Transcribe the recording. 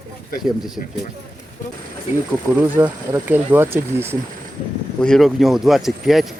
75. І кукуруза ракель 28. Огірок в нього 25.